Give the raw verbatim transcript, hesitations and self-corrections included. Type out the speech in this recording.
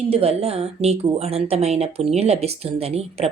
ఇందువల్ల నీకు అనంతమైన పుణ్యం లభిస్తుందని.